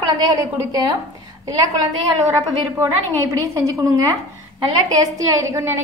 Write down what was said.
குழந்தைகளுக்கு கொடுக்கணும். இல்லை குழந்தைகள் உரப்பு விருப்பம்னா நீங்கள் இப்படியும் செஞ்சு கொடுங்க, நல்லா டேஸ்டியாக இருக்கும்னு நினைக்கிறேன்.